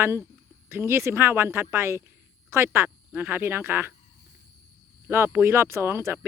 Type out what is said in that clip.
วันถึง 25 วันถัดไปค่อยตัดนะคะ พี่น้องคะ รอบปุ๋ยรอบสองจะ